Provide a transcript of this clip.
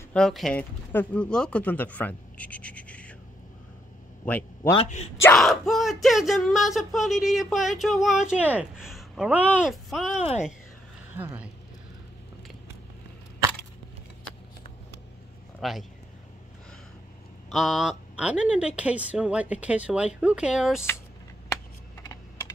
Okay, look at the front. Wait, what? Jump! This is massive party to watch it. Alright, fine. Alright. Okay. Alright. I don't know the case white, who cares?